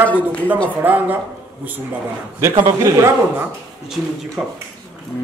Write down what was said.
Ntabwo dukunda amafaranga gusumba abantu. Reka mbabwire rero. Urabona iki ni igikapu.